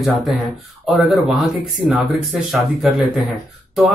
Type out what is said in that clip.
जाते हैं और अगर वहां के किसी नागरिक से शादी कर लेते हैं तो।